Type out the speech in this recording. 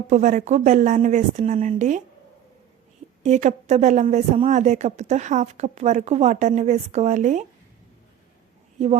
Cup వరకు బెల్లాన్ని వేస్తున్నానండి. ఏ కప్తో బెల్లం వేసామో అదే కప్పుతో హాఫ్ కప్ వరకు వాటర్ని వేసుకోవాలి. ఈ